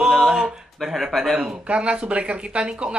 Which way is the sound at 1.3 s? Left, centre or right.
Right.